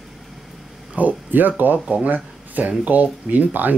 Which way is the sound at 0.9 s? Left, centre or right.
Right.